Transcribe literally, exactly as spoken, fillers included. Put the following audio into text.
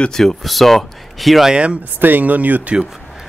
YouTube. So here I am staying on YouTube.